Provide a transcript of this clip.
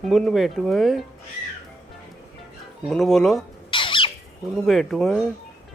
मुन्नू बेटू है, मुन्नू बोलो, मुन्नू बेटू है।